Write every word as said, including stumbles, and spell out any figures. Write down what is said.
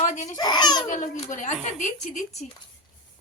জিনিসটা খুলে গেল কি করে? আচ্ছা দিচ্ছি দিচ্ছি।